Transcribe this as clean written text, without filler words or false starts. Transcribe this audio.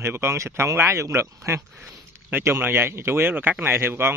Thì bà con xịt phong lá vô cũng được ha. Nói chung là vậy, chủ yếu là cắt cái này thì bà con.